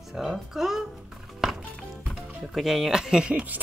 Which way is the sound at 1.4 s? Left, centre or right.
Centre.